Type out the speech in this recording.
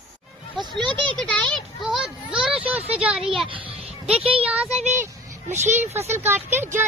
फसलों की कटाई बहुत जोरों शोर से जा रही है। देखिए यहाँ से भी मशीन फसल काट के जा।